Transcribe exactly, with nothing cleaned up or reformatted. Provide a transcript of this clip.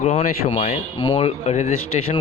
গ্রহণের সময় মূল রেজিস্ট্রেশন।